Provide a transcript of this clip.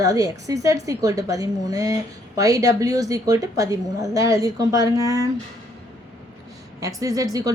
அதாவது X Z equal to 13, Y W equal to 13. அதுதான் எழுதியிருக்கோம் பாருங்கள். X Z equal.